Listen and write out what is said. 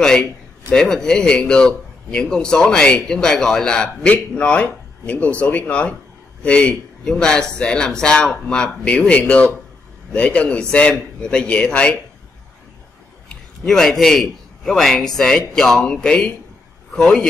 Vậy để mà thể hiện được những con số này, chúng ta gọi là biết nói, những con số biết nói, thì chúng ta sẽ làm sao mà biểu hiện được để cho người xem người ta dễ thấy. Như vậy thì các bạn sẽ chọn cái khối.